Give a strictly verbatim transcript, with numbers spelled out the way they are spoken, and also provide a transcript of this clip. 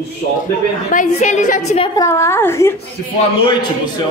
O sol, dependendo. Mas e se ele já estiver pra lá? Se for à noite, você